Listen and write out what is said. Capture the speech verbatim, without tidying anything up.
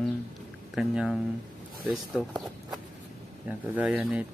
Kanyang pwesto. Yan, kagaya nito.